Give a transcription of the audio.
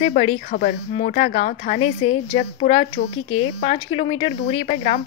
बड़ी खबर, मोटा गांव थाने से जगपुरा चौकी के 5 किलोमीटर दूरी पर ग्राम।